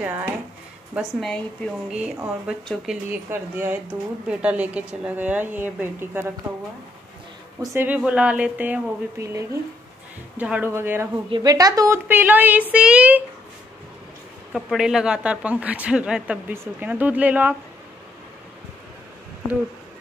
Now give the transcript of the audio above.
चाय बस मैं ही पीऊँगी और बच्चों के लिए कर दिया है दूध, बेटा लेके चला गया, ये बेटी का रखा हुआ है, उसे भी बुला लेते हैं, वो भी पी लेगी। झाड़ू वगैरह हो गई। बेटा दूध पी लो इसी। कपड़े लगातार पंखा चल रहा है तब भी सूखे ना। दूध ले लो आप, दूध।